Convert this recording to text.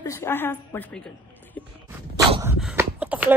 I have, but it's pretty good. What the flip?